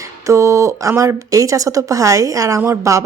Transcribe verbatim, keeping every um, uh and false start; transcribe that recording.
তো আমার এই চাচাতো ভাই আর আমার বাবা।